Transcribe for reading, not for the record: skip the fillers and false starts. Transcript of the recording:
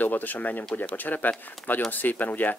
Óvatosan megnyomkodják a cserepet, nagyon szépen ugye.